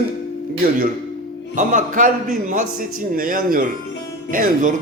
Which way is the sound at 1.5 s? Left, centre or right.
Right.